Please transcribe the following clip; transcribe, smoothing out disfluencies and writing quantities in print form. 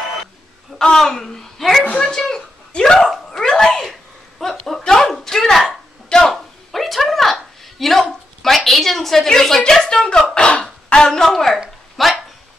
Hair twitching? You really? What? Don't do that. Don't. What are you talking about? You know, my agent said that it was like You just don't go out of nowhere. My.